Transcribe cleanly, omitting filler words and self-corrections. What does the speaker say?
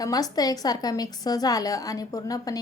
मस्त एकसारखं मिक्स झालं आणि पूर्णपणे.